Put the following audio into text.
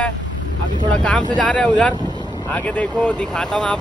अभी थोड़ा काम से जा रहे हैं उधर, आगे देखो दिखाता हूँ आप।